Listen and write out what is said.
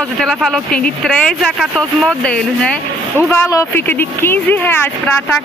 Ela falou que tem de 13 a 14 modelos, né? O valor fica de R$ 15 para